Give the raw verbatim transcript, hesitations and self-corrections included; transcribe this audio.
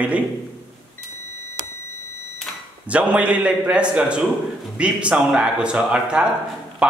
मैले जब मैले यसलाई प्रेस गर्छु, बिप साउन्ड आएको छ, अर्थात्।